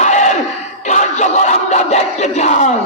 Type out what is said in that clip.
কার্যকর আমরা দেখতে চাই।